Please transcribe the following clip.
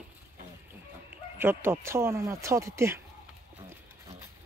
Cho tọt cho nó mà cho thì tiền.